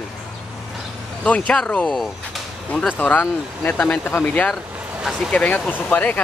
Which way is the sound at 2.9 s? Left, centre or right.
Left.